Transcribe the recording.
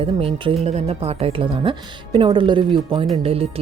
Main ട്രെയിലിന്റെ തന്നെ പാർട്ടായിട്ടുള്ളതാണ്. പിന്നെ അവിടെ ഉള്ളൊരു വ്യൂ പോയിന്റ് ഉണ്ട്, ലിറ്റിൽ.